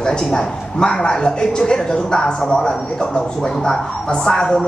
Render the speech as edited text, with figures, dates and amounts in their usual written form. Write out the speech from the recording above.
Giá trị này mang lại lợi ích trước hết là cho chúng ta, sau đó là những cái cộng đồng xung quanh chúng ta và xa hơn.